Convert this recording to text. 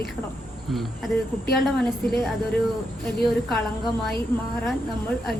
അത് കുട്ടികളുടെ മനസ്സിൽ അതൊരു വലിയൊരു കളങ്കമായി മാറാൻ നമ്മൾ.